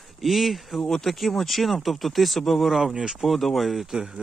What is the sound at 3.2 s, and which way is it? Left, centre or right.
Speech, centre.